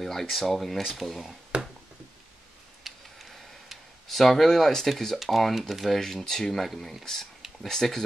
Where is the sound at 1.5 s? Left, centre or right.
Right.